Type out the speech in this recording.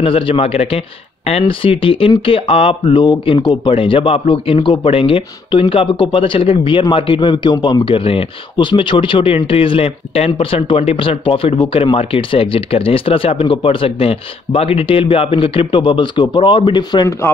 नज़र जमा के रखें। NCT, इनके आप लोग इनको पढ़ें। जब आप लोग इनको पढ़ेंगे तो इनका आपको पता चलेगा कि बियर मार्केट में भी क्यों पंप कर रहे हैं। उसमें छोटी छोटी एंट्रीज लें, 10% 20% प्रॉफिट बुक करें, मार्केट से एग्जिट कर जाएं। इस तरह से आप इनको पढ़ सकते हैं। बाकी डिटेल भी आप इनके क्रिप्टो बबल्स के ऊपर और भी डिफरेंट।